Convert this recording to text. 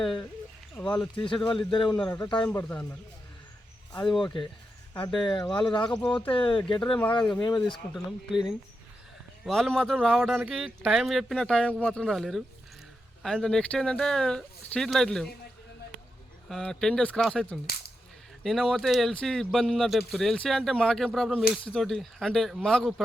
వాళ్ళు తీసేటి వాళ్ళు ఇద్దరే ఉన్నారట, టైం పడుతుంది అన్నారు. అది ఓకే. అంటే వాళ్ళు రాకపోతే గెటరే మాగదు, మేమే తీసుకుంటున్నాం క్లీనింగ్. వాళ్ళు మాత్రం రావడానికి టైం చెప్పిన టైంకి మాత్రం రాలేరు. అండ్ నెక్స్ట్ ఏంటంటే స్ట్రీట్ లైట్ లేవు, 10 డేస్ క్రాస్ అవుతుంది. నిన్న పోతే ఎల్సీ ఇబ్బంది ఉందంటే చెప్తారు. ఎల్సీ అంటే మాకేం ప్రాబ్లం ఎల్సీ తోటి అంటే మాకు.